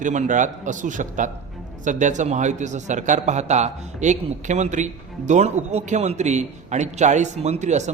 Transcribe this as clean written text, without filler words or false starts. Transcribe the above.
मंत्रिमंडळात असू शकतात. सध्याचं महायुतीचं सरकार पाहता एक मुख्यमंत्री, दोन उपमुख्यमंत्री आणि 40 मंत्री असं.